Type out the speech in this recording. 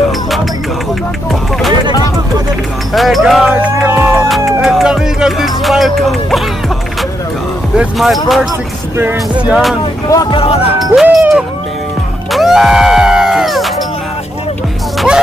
Hey guys, we are at the this is my first experience, yeah. Woo!